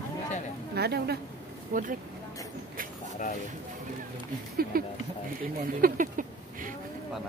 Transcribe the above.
Nggak ada udah. Bodrek. Parah ya. Timun, timun.